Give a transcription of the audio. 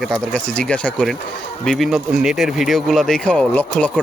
তাদের কাছে জিজ্ঞাসা করেন। বিভিন্ন নেটের ভিডিওগুলো দেখাও লক্ষ লক্ষ।